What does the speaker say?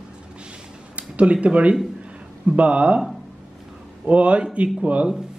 তো লিখতে পারি বা y equal.